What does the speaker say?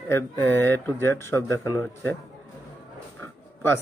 A to Z সব দেখানো হচ্ছে।